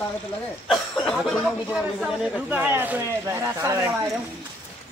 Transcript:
लगे।